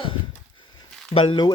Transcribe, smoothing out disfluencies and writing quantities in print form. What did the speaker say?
บรรลุ